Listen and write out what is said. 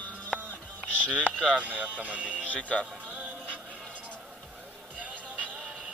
Шикарный автомобиль, шикарный.